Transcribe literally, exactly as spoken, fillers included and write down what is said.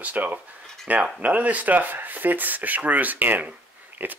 The stove. Now, none of this stuff fits or screws in. It's